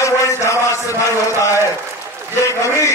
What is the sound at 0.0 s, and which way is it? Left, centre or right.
Chant, left.